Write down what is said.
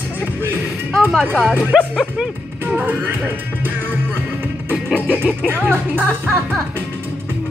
Oh my God.